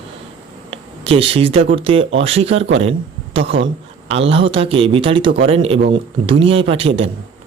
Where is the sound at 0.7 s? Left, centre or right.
Right.